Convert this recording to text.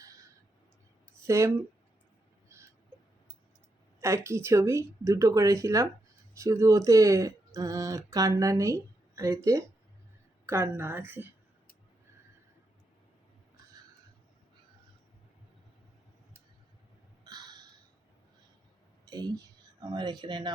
Same একই ছবি দুটো করেছিলাম, শুধু ওতে কান্না নেই আর এতে কান্না আছে। এই আমার এখানে।